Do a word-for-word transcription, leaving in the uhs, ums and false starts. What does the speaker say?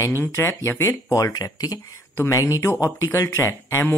Manning trap या फिर Paul trap. ठीक है, तो magneto optical trap M.